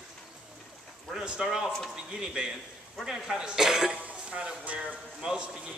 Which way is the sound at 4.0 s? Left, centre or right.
Right.